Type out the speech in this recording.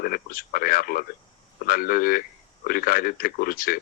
അതിനെക്കുറിച്ച് പറയാറുള്ളത്. നല്ലൊരു കാര്യത്തെക്കുറിച്ച്.